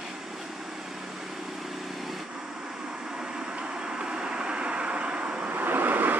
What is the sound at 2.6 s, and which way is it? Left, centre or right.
Vehicle, centre.